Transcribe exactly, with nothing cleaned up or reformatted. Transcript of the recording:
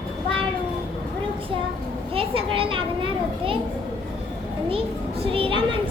वाळू, वृक्ष हे सगळं लागणार होते आणि श्रीरामांची.